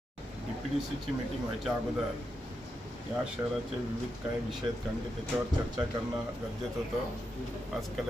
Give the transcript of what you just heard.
DPDCची meeting व्हायच्या अगोदर या शहराचे विविध काही विषय आहेत, कारण की त्याच्यावर चर्चा करणं गरजेचं होतं. आज.